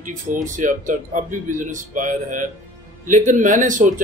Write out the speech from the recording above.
4 से अब तक अब भी बिजनेस बाहर है, लेकिन मैंने सोचा।